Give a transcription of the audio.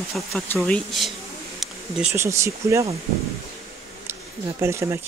Fab Factory de 66 couleurs. La palette à maquillage.